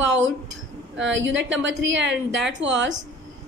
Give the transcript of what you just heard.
About unit number 3, and that was